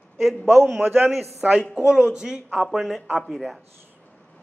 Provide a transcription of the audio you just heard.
એક બહુ મજાની સાયકોલોજી આપણને આપી રહ્યા છે.